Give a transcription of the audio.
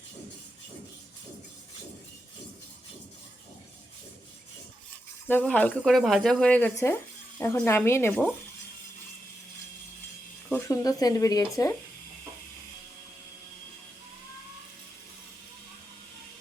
দেখো হালকা করে ভাজা হয়ে গেছে, এখন নামিয়ে নেব। খুব সুন্দর সেন্ট বেরিয়েছে।